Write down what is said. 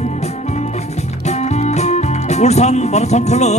울산 마라톤 클럽.